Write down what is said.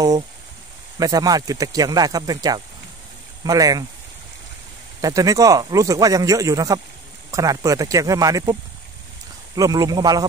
ไม่สามารถจุดตะเกียงได้ครับเนื่องจาก แมลง แต่ตอนนี้ก็รู้สึกว่ายังเยอะอยู่นะครับ ขนาดเปิดตะเกียงขึ้นมานี่ปุ๊บ เริ่มลุมเข้ามาแล้วครับ